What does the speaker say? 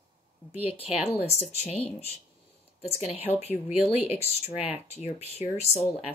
be a catalyst of change, that's going to help you really extract your pure soul